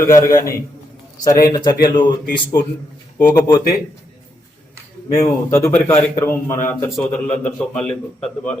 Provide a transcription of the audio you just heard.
గారు కానీ సరైన చర్యలు తీసుకోకపోతే మేము తదుపరి కార్యక్రమం మన అందరి సోదరులందరితో మళ్ళీ పెద్ద.